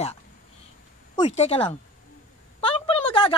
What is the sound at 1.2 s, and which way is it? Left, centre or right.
A woman's voice, centre.